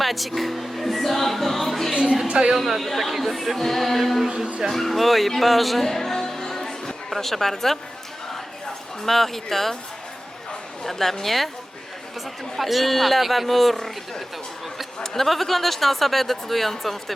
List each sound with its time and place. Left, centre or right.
0.0 s music: centre
1.9 s a sound: right
2.2 s a woman's voice: right
2.6 s speech: centre
4.7 s music: centre
7.1 s speech: centre
9.0 s speech: centre
10.8 s speech: centre
12.5 s speech: centre
15.0 s speech: centre